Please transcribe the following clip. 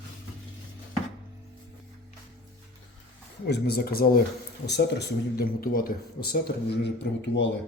Ось ми заказали осетр. Сьогодні будемо готувати осетр. Вже приготували.